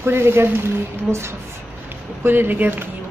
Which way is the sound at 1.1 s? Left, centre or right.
Right.